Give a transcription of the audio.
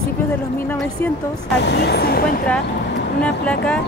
Principios de los 1900, aquí se encuentra una placa.